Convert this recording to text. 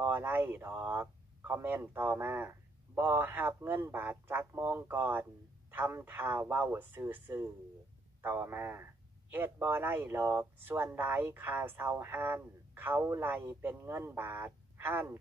ບໍ່ໄດ້ດອກ. ຄອມເມັນຕໍ່ມາ ບໍ່ຮັບເງິນບາດຈັກໂມງກ່ອນ ທຳທ່າເວົ້າຊື່ໆ. ຕໍ່ມາ ເຮັດບໍ່ໄດ້ຫຼອກ ສ່ວນຫຼາຍຄ່າເຊົ່າຮ້ານເຂົາໄລ່ເປັນເງິນບາດ ຮ້ານ